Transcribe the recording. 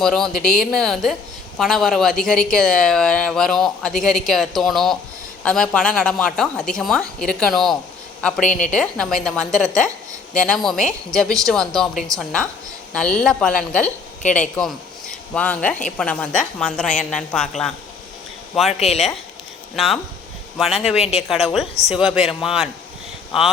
வரும். திடீர்னு வந்து பண வரவு அதிகரிக்க வரும், அதிகரிக்க தோணும். அது மாதிரி பண நடமாட்டம் அதிகமாக இருக்கணும் அப்படின்ட்டு நம்ம இந்த மந்திரத்தை தினமுமே ஜபிச்சுட்டு வந்தோம் அப்படின்னு சொன்னால் நல்ல பலன்கள் கிடைக்கும். வாங்க இப்போ நம்ம அந்த மந்திரம் என்னன்னு பார்க்கலாம். வாழ்க்கையில் நாம் வணங்க வேண்டிய கடவுள் சிவபெருமான்.